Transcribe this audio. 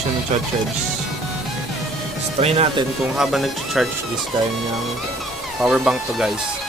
Siya charge. Try natin kung habang nag-charge is kaya niyang power bank to, guys.